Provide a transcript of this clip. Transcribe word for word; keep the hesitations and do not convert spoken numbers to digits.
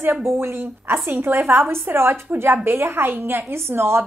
Bullying, assim, que levava o estereótipo de abelha rainha, snob.